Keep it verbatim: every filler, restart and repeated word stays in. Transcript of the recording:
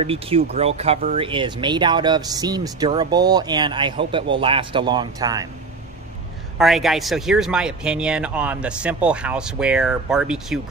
Barbecue grill cover is made out of. Seems durable, and I hope it will last a long time. All right, guys, so here's my opinion on the Simple Houseware barbecue